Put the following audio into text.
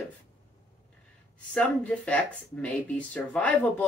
Some defects may be survivable.